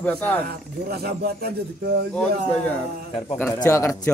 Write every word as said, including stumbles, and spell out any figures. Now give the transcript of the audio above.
Sambatan. Yo ora sambatan yo dibayar. Oh, dibayar. Kerja kerja.